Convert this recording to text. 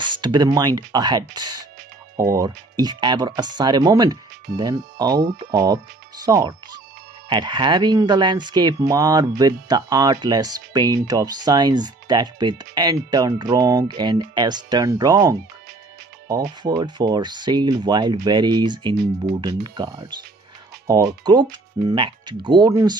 To be the mind ahead, or if ever aside a moment, then out of sorts, at having the landscape marred with the artless paint of signs that with N turned wrong and S turned wrong, offered for sale wild berries in wooden carts, or crook-necked golden.